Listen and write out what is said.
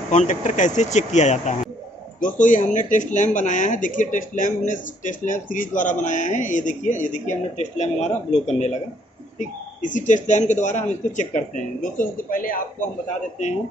Contactor कैसे check किया जाता है। दोस्तों ये हमने टेस्ट लैम्प बनाया है। देखिए टेस्ट लैम्प हमने test lamp series द्वारा बनाया है। ये देखिए हमने टेस्ट लैम्प हमारा ब्लो करने लगा। ठीक, इसी टेस्ट लैम्प के द्वारा हम इसको चेक करते हैं। दोस्तों सबसे पहले आपको हम बता देते हैं।